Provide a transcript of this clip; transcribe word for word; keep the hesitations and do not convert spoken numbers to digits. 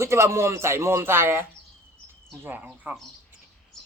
คือจะว่ามุมใส่มุมใส่ แสงของ